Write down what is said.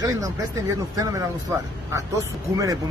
Želim da vam predstavim jednu fenomenalnu stvar, a to su gumene.